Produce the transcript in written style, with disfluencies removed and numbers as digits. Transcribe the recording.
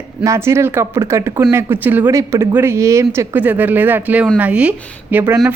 నా చీరలకు అప్పుడు కట్టుకునే కుచ్చులు కూడా ఇప్పటికి కూడా ఏం చెక్కు చెదరలేదు, అట్లే ఉన్నాయి. ఎప్పుడన్నా.